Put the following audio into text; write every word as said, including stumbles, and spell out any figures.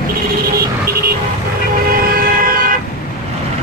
(no speech)